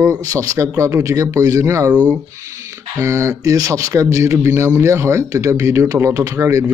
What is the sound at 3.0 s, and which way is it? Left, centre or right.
A man's voice, right.